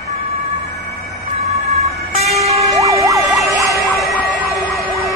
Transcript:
(no speech)